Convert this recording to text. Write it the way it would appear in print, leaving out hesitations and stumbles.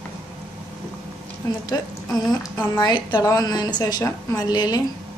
എന്നിട്ട് ഒന്ന് നന്നായി തിള വന്നതിന് ശേഷം മല്ലിയിലയും.